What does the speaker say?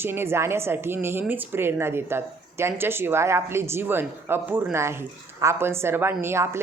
दिशेने जाण्यासाठी नेहमीच प्रेरणा देतात. त्यांच्याशिवाय आपले जीवन अपूर्ण आहे. आपण सर्वांनी आपल्या.